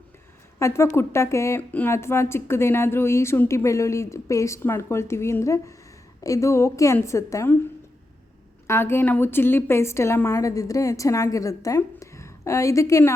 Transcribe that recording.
ಅಥವಾ ಕುಟ್ಟಕ್ಕೆ ಅಥವಾ ಚಿಕ್ಕದೇನಾದರೂ ಈ ಶುಂಠಿ ಬೆಳ್ಳುಳ್ಳಿ ಪೇಸ್ಟ್ ಮಾಡ್ಕೊಳ್ತೀವಿ ಅಂದರೆ ಇದು ಓಕೆ ಅನಿಸುತ್ತೆ. ಹಾಗೆ ನಾವು ಚಿಲ್ಲಿ ಪೇಸ್ಟ್ ಎಲ್ಲ ಮಾಡೋದಿದ್ದರೆ ಚೆನ್ನಾಗಿರುತ್ತೆ. ಇದಕ್ಕೆ.